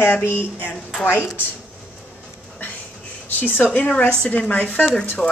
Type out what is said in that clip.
Tabby and white. She's so interested in my feather toy.